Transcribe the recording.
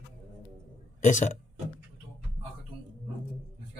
Esa. Ito, akatong.